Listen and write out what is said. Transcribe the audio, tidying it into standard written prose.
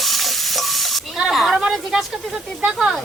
কারণ বড় বড় জিজ্ঞাসা করতেছে তিদ্দা কই?